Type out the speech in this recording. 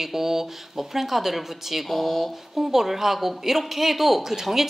뭐 프랭카드를 붙이고 홍보를 하고 이렇게 해도 그 정해진.